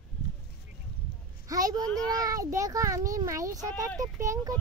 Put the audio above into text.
High বন্ধুরা, দেখো আমি মাহির সাথে একটা প্র্যাঙ্ক।